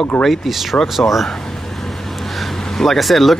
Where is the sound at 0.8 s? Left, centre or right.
Centre.